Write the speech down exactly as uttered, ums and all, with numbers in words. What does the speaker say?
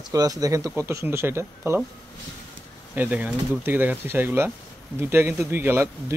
করা আছে। দেখেন তো কত সুন্দর শাড়িটা, পালাও। এই দেখেন, আমি দূর থেকে দেখাচ্ছি শাড়িগুলা, দুইটা কিন্তু দুই কালার, দুই।